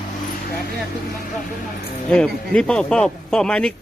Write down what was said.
แต่เนี่ยพึ่งมั่งรอบพึ่งมั่ง เออ นี่พ่อไม้นี่